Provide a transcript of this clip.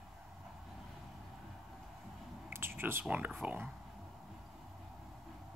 It's just wonderful.